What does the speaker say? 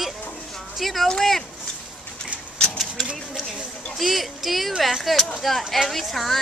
Do you know when? Do you reckon that every time?